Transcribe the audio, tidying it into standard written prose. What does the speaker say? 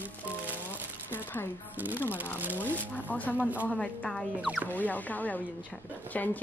果，有提子同埋藍莓。我想問我係咪大型好友交友現場？